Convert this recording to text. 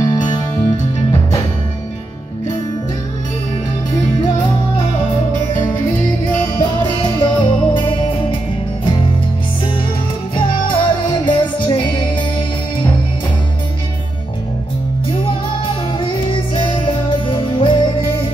Come down off your throne and leave your body alone. Somebody must change. You are the reason I've been waiting.